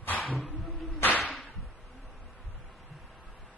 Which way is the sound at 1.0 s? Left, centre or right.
Left.